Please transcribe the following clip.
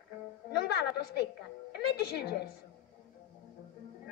Non va la tua stecca e mettici il gesso.